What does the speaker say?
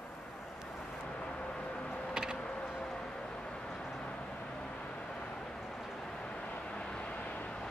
(no speech)